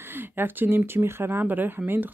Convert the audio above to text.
Якчи нимчи мехарам. Барои ҳамин.